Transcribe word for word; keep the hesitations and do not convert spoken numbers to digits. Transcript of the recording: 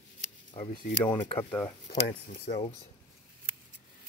Obviously you don't want to cut the plants themselves.